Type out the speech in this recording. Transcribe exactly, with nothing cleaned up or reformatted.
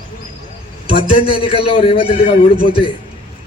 పద్దెనిమిది ఎన్నికల్లో రేవంత్ రెడ్డి గారు ఓడిపోతే.